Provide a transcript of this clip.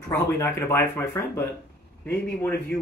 Probably not going to buy it for my friend, but maybe one of you